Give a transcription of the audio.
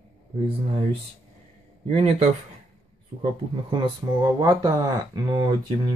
Признаюсь. Юнитов сухопутных у нас маловато, но тем не